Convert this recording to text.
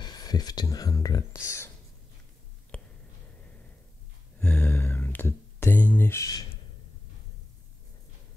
1500s. The Danish.